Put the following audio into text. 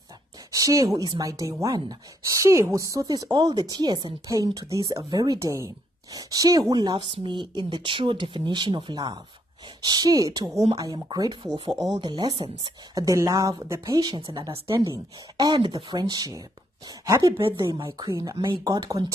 She who is my day one, she who soothes all the tears and pain to this very day. She who loves me in the true definition of love. She to whom I am grateful for all the lessons, the love, the patience and understanding, and the friendship. Happy birthday, my queen. May God continue.